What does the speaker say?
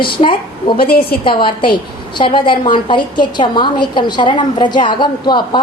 கிருஷ்ணர் உபதேசித்த வார்த்தை. சர்வதர்மான் பரித்யச்ச மாமேக்கம் சரணம் விரஜ அகம் துவா.